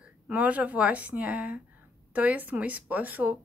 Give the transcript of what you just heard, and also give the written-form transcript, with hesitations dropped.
Może właśnie to jest mój sposób.